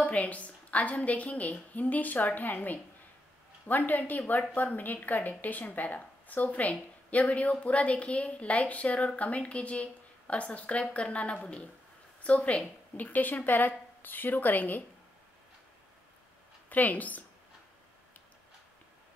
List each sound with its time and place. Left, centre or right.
0.0 s a woman's voice: left
16.6 s a woman's voice: left